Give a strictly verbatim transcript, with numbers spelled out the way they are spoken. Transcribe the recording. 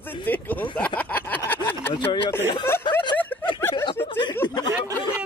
It tickles. Let's hurry up. I'm really.